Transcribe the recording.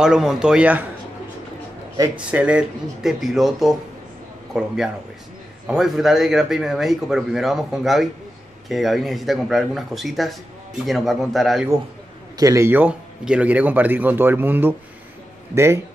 Pablo Montoya, excelente piloto colombiano, pues. Vamos a disfrutar del Gran Premio de México, pero primero vamos con Gaby, que Gaby necesita comprar algunas cositas y que nos va a contar algo que leyó y que lo quiere compartir con todo el mundo de